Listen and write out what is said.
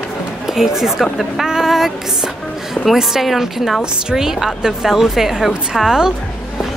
Katie's got the bags and we're staying on Canal Street at the Velvet Hotel.